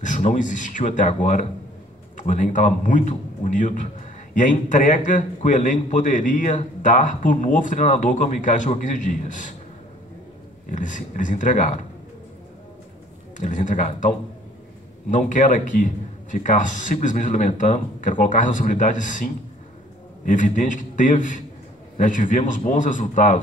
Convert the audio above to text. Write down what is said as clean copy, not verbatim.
Isso não existiu até agora. O elenco estava muito unido. E a entrega que o elenco poderia dar para o novo treinador, que o Micali chegou 15 dias. Eles entregaram. Eles entregaram. Então, não quero aqui ficar simplesmente lamentando, quero colocar a responsabilidade sim. Evidente que teve, né, tivemos bons resultados.